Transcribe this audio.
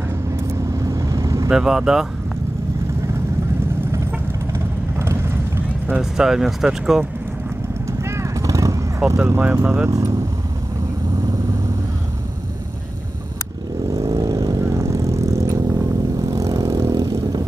Nevada. To jest całe miasteczko. Hotel mają nawet.